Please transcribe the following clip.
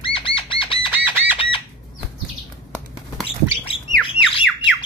(no speech)